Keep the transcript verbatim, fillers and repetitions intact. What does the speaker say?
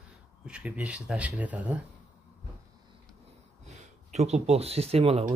Uchga beshni tashkil etadi. Теплый pol sistemalar.